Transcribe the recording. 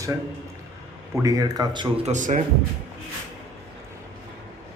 পুডিংয়ের কাজ চলতেছে।